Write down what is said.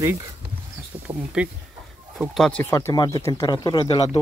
Frig, stopăm un pic. Fluctuații foarte mari de temperatură de la